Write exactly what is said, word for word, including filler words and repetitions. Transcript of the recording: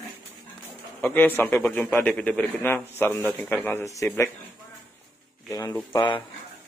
Oke, sampai berjumpa di video berikutnya. Salam dari Reinkarnasi Black. Jangan lupa.